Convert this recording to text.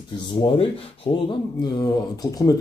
ზვარი, ხო და 14.